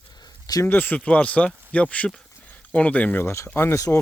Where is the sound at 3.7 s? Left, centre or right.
Left.